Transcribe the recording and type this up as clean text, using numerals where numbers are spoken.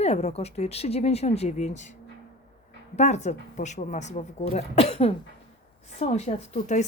Euro kosztuje 3,99. Bardzo poszło masło w górę. Sąsiad tutaj.